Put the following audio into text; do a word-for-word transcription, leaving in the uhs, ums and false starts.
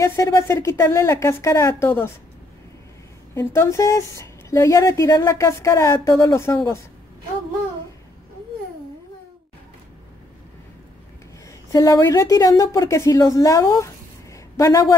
A hacer va a ser quitarle la cáscara a todos. Entonces le voy a retirar la cáscara a todos los hongos. Se la voy retirando porque si los lavo van a guardar.